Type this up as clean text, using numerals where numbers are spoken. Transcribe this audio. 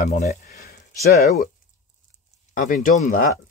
On it. So, having done that,